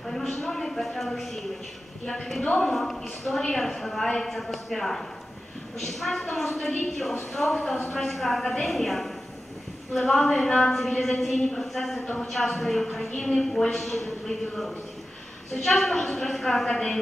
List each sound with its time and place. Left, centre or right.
0.0 s a woman's voice: centre
12.0 s a woman's voice: centre
12.3 s a woman's voice: centre